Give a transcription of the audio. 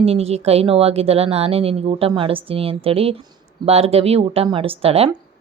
ನಿನಗೆ ಕೈ ನೋವಾಗಿದ್ದಲ್ಲ, ನಾನೇ ನಿನಗೆ ಊಟ ಮಾಡಿಸ್ತೀನಿ ಅಂತೇಳಿ ಭಾರ್ಗವಿ ಊಟ ಮಾಡಿಸ್ತಾಳೆ.